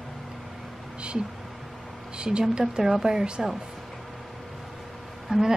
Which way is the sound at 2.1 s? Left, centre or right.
Right.